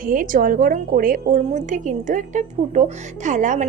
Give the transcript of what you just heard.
জল গরম করে ওর মধ্যে কিন্তু একটা ফুটো থালা মানে।